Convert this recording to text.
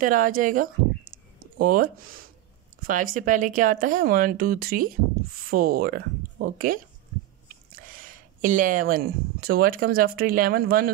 तरह आ जाएगा। और 5 से पहले क्या आता है? 1 2 3 4। Okay, 11. So what comes after 11? 1.